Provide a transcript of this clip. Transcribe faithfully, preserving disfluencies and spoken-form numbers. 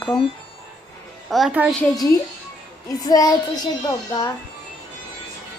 Ona tam siedzi i sobie coś ogląda.